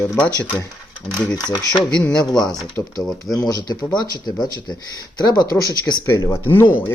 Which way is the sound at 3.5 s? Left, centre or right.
Left.